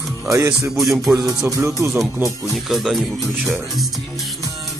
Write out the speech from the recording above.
А если будем пользоваться Bluetooth, кнопку никогда не выключаем.